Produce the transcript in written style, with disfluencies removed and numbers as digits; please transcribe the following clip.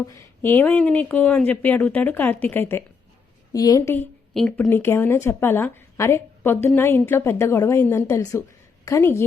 ఏమైంది నీకు అని చెప్పి అడుగుతాడు కార్తీక్ అయితే. ఏంటి ఇప్పుడు నీకేమైనా చెప్పాలా? అరే పొద్దున్న ఇంట్లో పెద్ద గొడవ అయిందని తెలుసు, కానీ.